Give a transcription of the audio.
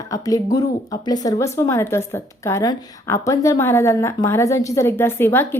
आपले गुरु, आपले सर्वस्व मानत असतात. कारण आपण जर महाराजांची जर एकदा सेवा केली.